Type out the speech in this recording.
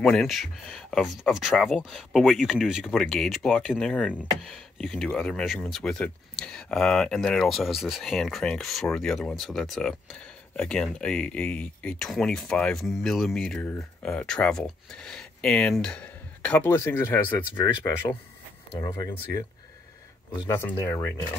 1 inch of travel. But what you can do is you can put a gauge block in there and you can do other measurements with it. And then it also has this hand crank for the other one. So that's, again, a 25 millimeter travel. And a couple of things it has that's very special. I don't know if I can see it. Well, there's nothing there right now.